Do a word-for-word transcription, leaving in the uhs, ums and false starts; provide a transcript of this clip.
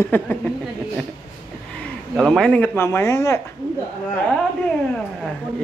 Kalau main inget mamanya nggak? Enggak. Ada.